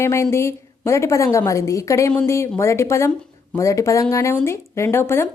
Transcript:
ఏమైంది? మొదటి పదంగా మారింది. ఇక్కడేముంది? మొదటి పదం మొదటి పదంగానే ఉంది, రెండవ పదం.